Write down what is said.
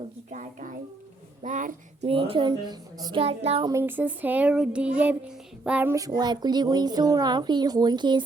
Varmış.